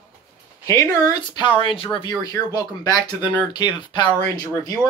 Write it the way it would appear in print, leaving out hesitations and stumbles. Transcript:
Hey nerds, Power Ranger Reviewer here. Welcome back to the Nerd Cave of Power Ranger Reviewer.